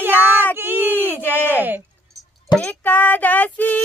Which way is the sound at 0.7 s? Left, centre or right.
Right.